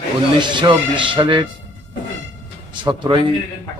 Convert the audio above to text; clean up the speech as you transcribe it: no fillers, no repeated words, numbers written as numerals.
1920 সালের 17ই